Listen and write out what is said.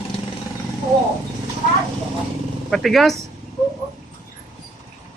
Oo. Matigas?